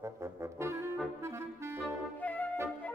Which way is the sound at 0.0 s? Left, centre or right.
Right.